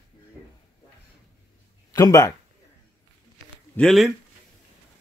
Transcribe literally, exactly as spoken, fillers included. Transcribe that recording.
Come back. Jalen.